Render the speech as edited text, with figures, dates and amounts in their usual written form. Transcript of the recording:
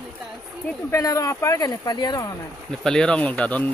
Netum pen arong apar ke Nepali arong na. Nepali arong along ta don.